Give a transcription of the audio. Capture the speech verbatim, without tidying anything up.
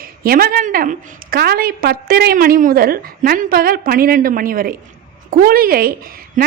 யமகண்டம் காலை பத்தரை மணி முதல் நண்பகல் பனிரெண்டு மணி வரை. கூலிகை.